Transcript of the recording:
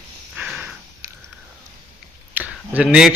আচ্ছা, নেক্সট।